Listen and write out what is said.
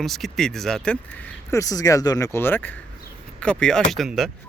Kilitliydi zaten. Hırsız geldi örnek olarak. Kapıyı açtığında.